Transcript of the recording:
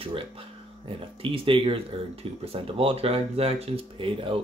Drip. NFT stakers earn 2% of all transactions paid out.